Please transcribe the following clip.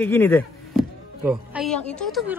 Kayak gini deh. Tuh. Ay, yang itu biru.